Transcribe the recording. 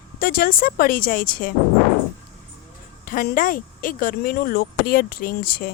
તો જલસા પડી જાય છે. ઠંડાઈ એ ગરમીનું લોકપ્રિય ડ્રિંક છે.